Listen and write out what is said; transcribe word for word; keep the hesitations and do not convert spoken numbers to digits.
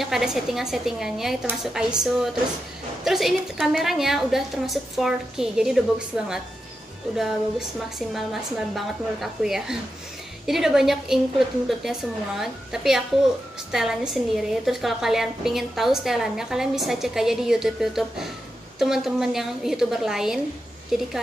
Ada settingan-settingannya termasuk I S O, terus terus ini kameranya udah termasuk empat K, jadi udah bagus banget, udah bagus maksimal maksimal banget menurut aku ya. Jadi udah banyak include-include-nya semua, tapi aku setelannya sendiri. Terus kalau kalian pingin tahu setelannya, kalian bisa cek aja di YouTube YouTube teman-teman yang YouTuber lain. Jadi